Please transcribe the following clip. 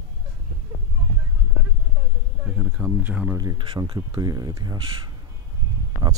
এখানে খান জাহান আলীর একটা সংক্ষিপ্ত ইতিহাস আছে।